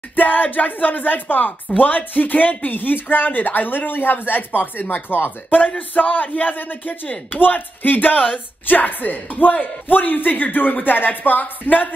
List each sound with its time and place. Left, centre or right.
0.1 s speech: left
5.8 s speech: left